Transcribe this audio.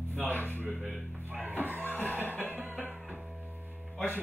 No, that's weird, Peter. I actually.